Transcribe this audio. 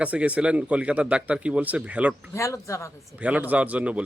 কাছে গেছিলেন, কলকাতার ডাক্তার কি বলছে? ভেলট ভেলত যাবা কইছে। ভেলট যাওয়ার জন্য।